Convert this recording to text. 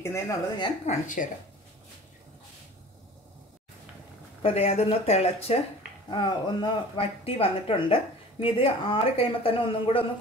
എന്നുള്ളത് ഞാൻ കാണിച്ചു തരാം. അപ്പോൾ അതേ അതൊന്ന് തിളച്ച് ഒന്ന് വറ്റി വന്നിട്ടുണ്ട്. ഇനി ഇത് ആറി കഴിയുമ്പോൾ തന്നെ ഒന്നും കൂടെ ഒന്ന്